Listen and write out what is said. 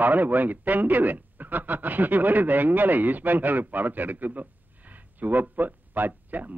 പറഞ്ഞു പോയെങ്കിൽ തെണ്ടിയത് തന്നെ. ഇവരിതെങ്ങനെ ഈശ്മങ്ങൾ പടച്ചെടുക്കുന്നു? ചുവപ്പ്, പച്ച,